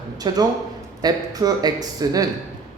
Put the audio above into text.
최종 fx는